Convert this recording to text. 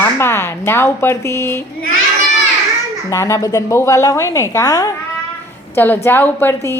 મામા. ના ઉપરથી નાના. બધાને બહુ વાલા હોય ને, કા? ચલો, જા ઉપરથી.